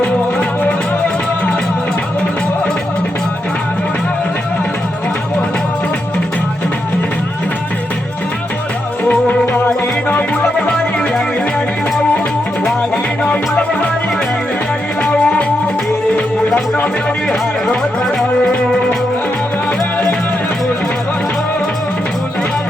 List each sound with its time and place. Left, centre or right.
0.0 s music: left
9.0 s music: left
13.2 s music: left
15.0 s music: centre
16.6 s music: left
18.0 s music: centre